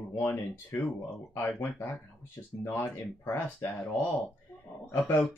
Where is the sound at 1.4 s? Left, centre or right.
Left.